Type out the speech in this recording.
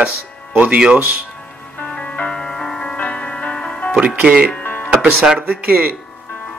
Oh Dios, porque a pesar de que